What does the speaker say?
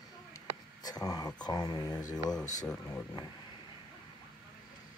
Tell how calm he is. He loves sitting with me.